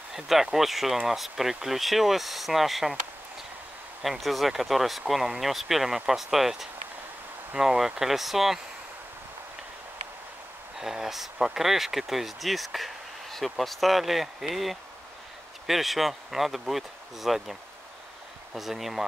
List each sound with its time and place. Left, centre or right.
0.1 s speech: centre
4.0 s speech: centre
10.8 s speech: centre